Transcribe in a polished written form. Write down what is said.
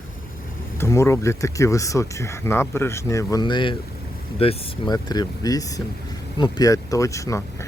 Тому роблять такі високі набережні, вони десь метрів 8, ну 5 точно.